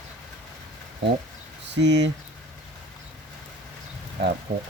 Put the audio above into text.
64 ครับ 6